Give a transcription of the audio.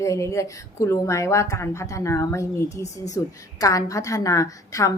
อยๆเรื่อยๆคุณรู้ไหมว่าการพัฒนาไม่มีที่สิ้นสุด การพัฒนาทำ